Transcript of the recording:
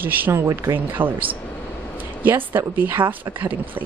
Traditional wood grain colors. Yes, that would be half a cutting plate.